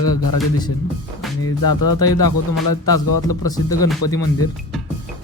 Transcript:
घराच्या दिशेनं. आणि जाता जाता हे दाखवतो मला तासगावातलं प्रसिद्ध गणपती मंदिर.